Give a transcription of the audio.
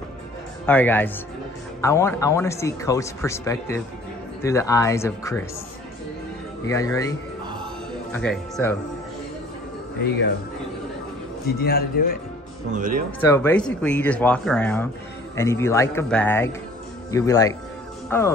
All right, guys. I want to see Coach's perspective through the eyes of Chris. You guys ready? Okay, so there you go. Did you know how to do it? From the video? So basically, you just walk around, and if you like a bag, you'll be like, oh,